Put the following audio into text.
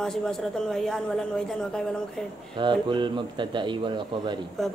Basratun wa hiya an walan wa idan wa kai walam kai. Babul mubtada'i wal khabari.